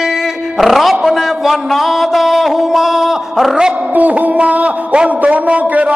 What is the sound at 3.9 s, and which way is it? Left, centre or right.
A man's voice, right.